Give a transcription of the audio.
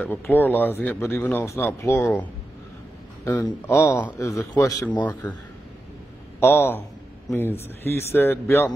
We're pluralizing it, but even though it's not plural. And then ah is a question marker. Ah means he said.